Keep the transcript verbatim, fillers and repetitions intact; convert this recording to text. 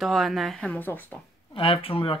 Ha henne hemma hos oss då. Nej, eftersom vi har